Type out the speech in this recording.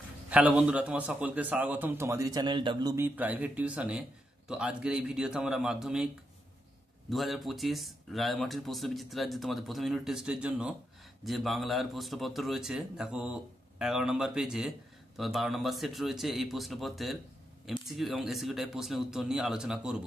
Hello বন্ধুরা, তোমার সকলকে স্বাগতম তোমাদের channel WB private টিউশনে। তো আজকের এই ভিডিওতে আমরা মাধ্যমিক 2025 রায়মার্টিন প্রশ্ন বিচিত্রার যে তোমাদের প্রথম ইউনিট টেস্টের জন্য যে বাংলার প্রশ্নপত্র রয়েছে, দেখো 11 নম্বর পেজে তোমার 12 নম্বর সেট রয়েছে, এই প্রশ্নপত্রের এমসিকিউ এবং এসিকিউ টাইপ প্রশ্নের উত্তর নিয়ে আলোচনা করব।